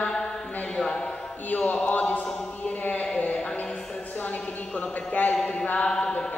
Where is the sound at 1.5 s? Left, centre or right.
Left.